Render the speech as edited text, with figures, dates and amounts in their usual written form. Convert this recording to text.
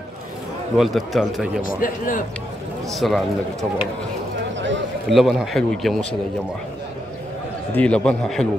الوالدة الثالثة يا جماعة. الصلاة على النبي تبارك. لبنها حلو الجاموسة ده يا جماعة، دي لبنها حلو.